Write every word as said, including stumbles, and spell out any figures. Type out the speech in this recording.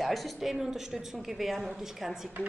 Sozialsysteme Unterstützung gewähren und ich kann sie gut